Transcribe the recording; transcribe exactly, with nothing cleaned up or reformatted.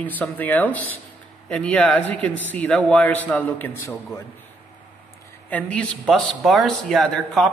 Something else. And yeah, as you can see, that wire's not looking so good. And these bus bars, yeah, they're copper.